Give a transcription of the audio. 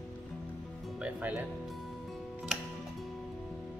Một bé fillet.